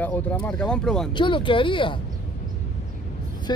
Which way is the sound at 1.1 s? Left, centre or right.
Left.